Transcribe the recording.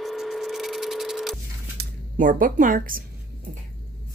More bookmarks. Okay.